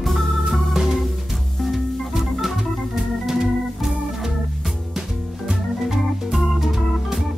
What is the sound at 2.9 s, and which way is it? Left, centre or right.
Organ, centre.